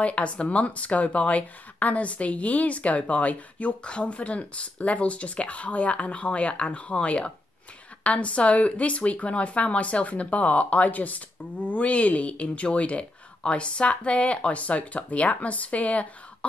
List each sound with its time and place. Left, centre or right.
0.0 s speech: left